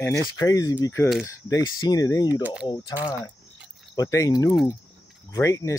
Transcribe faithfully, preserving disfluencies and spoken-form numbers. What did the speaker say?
And it's crazy because they seen it in you the whole time, but they knew greatness.